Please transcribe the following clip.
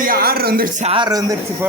Order வந்துருச்சு, order வந்துருச்சு.